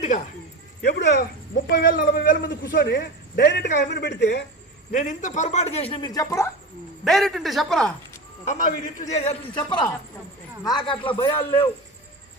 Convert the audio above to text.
ఎప్పుడు 30,000 40,000 మంది కూర్చొని డైరెక్ట్గా ఆమెను పెడితే నేను ఇంత పొరపాటు చేసిన మీరు చెప్పరా? డైరెక్ట్ ఉంటే చెప్పరా? అమ్మ వీడు ఇట్లా చేసి అట్లా చెప్పరా? నాకు అట్లా భయాలు లేవు.